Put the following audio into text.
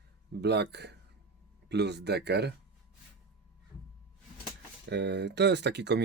Black plus Decker. To jest taki kominek.